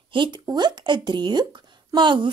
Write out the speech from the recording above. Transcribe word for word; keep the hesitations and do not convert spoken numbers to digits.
het ook 'n driehoek, maar hoe